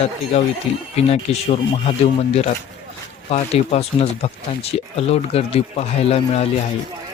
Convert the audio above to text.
जातेगाव येथील पिनाकेश्वर महादेव मंदिरात पहाटेपासूनच भक्तांची अलोट गर्दी पाहायला मिळाली आहे.